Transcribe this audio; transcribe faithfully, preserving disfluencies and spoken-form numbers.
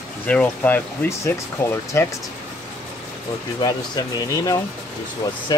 zero five three six, call or text. Or if you'd rather send me an email, just